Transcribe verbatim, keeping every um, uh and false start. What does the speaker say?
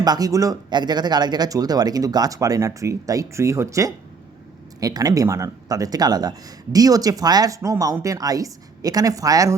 বাকিগুলো এক জায়গা থেকে আরেক জায়গায় চলতে পারে, কিন্তু গাছ পারে না, ট্রি। তাই ট্রি হচ্ছে এখানে বেমানান, তাদের থেকে আলাদা। ডি হচ্ছে fire, snow, mountain, আইস। এখানে ফায়ার।